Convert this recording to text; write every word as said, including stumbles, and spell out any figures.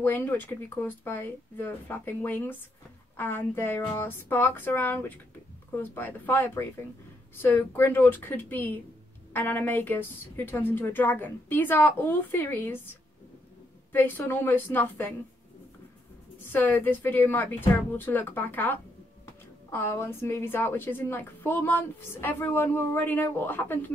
Wind, which could be caused by the flapping wings, and there are sparks around, which could be caused by the fire breathing. So Grindelwald could be an animagus who turns into a dragon. These are all theories based on almost nothing. So this video might be terrible to look back at uh, once the movie's out, which is in like four months. Everyone will already know what happened.